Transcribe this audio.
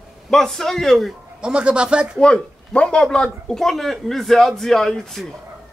Bon, serye wi. Ou manke pa fèt? Woy, ban m ba w blag, ou konnen mizè a di Ayiti.